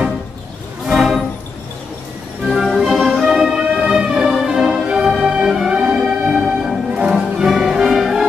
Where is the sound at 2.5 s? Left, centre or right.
Centre.